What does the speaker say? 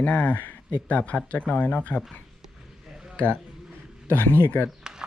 หน้าเอกตาพัดจักหน่อยเนาะครับ กะ ตอนนี้ก็